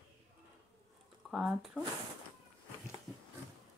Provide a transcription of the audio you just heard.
4.